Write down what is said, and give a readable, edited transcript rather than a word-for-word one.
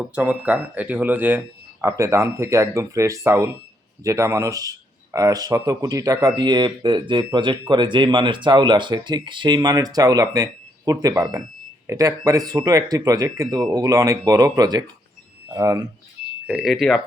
খুব চমৎকার। এটি হলো যে আপনি ধান থেকে একদম ফ্রেশ চাউল, যেটা মানুষ শত কোটি টাকা দিয়ে যে প্রজেক্ট করে যেই মানের চাউল আসে, ঠিক সেই মানের চাউল আপনি করতে পারবেন। এটা একবারে ছোট একটি প্রজেক্ট, কিন্তু ওগুলো অনেক বড় প্রজেক্ট। এটি।